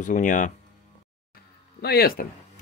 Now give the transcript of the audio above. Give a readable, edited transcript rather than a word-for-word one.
Zunia. No i jestem.